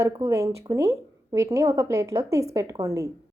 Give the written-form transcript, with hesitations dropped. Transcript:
వరకు వేయించుకుని వీటిని ఒక ప్లేట్లోకి తీసి పెట్టుకోండి.